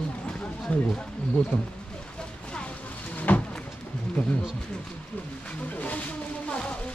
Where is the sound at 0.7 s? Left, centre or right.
Left.